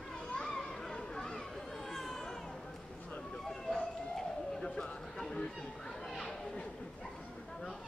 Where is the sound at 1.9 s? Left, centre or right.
Centre.